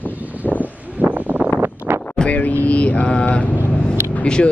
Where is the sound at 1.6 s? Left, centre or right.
Right.